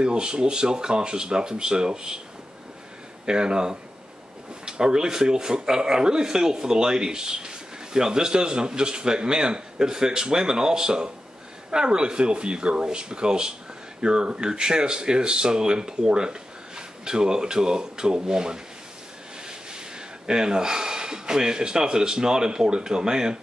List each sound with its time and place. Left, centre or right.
0.0 s speech: right
3.3 s speech: right
20.2 s speech: right